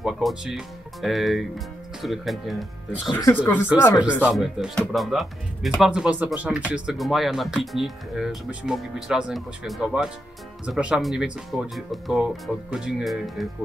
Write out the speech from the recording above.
Łakoci, z których chętnie też skorzystamy też, to prawda. Więc bardzo Was zapraszamy 30 maja na piknik, żebyśmy mogli być razem, poświętować. Zapraszamy mniej więcej od godziny około.